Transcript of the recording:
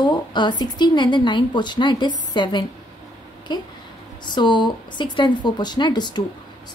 So 16லேருந்து 9 போச்சுன்னா it is 7. Okay, so 6லேருந்து 4 போச்சுன்னா it is 2.